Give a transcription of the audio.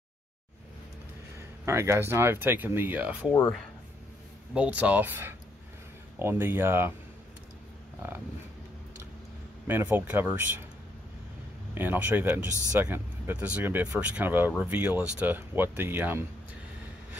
All right, guys, now I've taken the four bolts off on the manifold covers, and I'll show you that in just a second. But this is going to be a first kind of a reveal as to what the